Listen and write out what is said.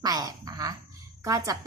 8 นะคะ ก็จะ